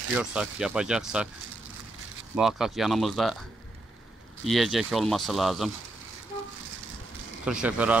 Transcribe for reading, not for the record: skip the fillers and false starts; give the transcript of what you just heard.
Yapıyorsak, yapacaksak muhakkak yanımızda yiyecek olması lazım. Tır şoförü.